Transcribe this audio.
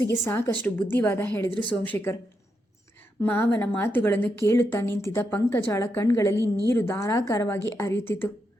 ಸಾಕಷ್ಟು ಬುದ್ಧಿವಾದ ಹೇಳಿದರು ಸೋಮಶೇಖರ್. ಮಾವನ ಮಾತುಗಳನ್ನು ಕೇಳುತ್ತಾ ನಿಂತಿದ್ದ ಪಂಕಜಾಳ ಕಣ್ಗಳಲ್ಲಿ ನೀರು ಧಾರಾಕಾರವಾಗಿ ಹರಿಯುತ್ತಿತ್ತು.